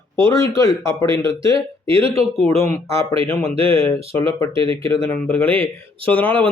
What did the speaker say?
பொருட்கள் அப்படின்றது இருக்கக்கூடும் அப்படின்னு சொல்லப்பட்டிருக்கிறது நண்பர்களே. ஸோ அதனால்.